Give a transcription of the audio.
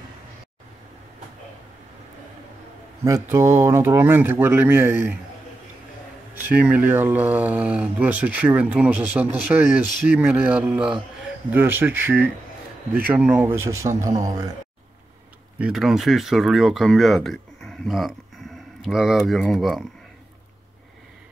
Metto naturalmente quelli miei, simili al 2SC 2166 e simili al 2SC 1969. I transistor li ho cambiati, ma la radio non va.